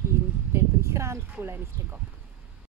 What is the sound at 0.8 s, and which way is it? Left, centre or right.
Speech, right.